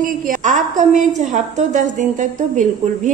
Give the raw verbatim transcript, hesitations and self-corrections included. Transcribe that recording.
कि आपका मिर्च हफ्तों दस दिन तक तो बिल्कुल भी।